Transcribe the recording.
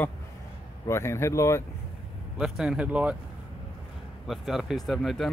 Right hand headlight, left hand headlight, left guard appears to have no damage.